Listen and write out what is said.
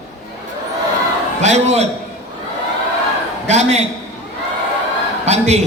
Plywood. Gamit. Panty.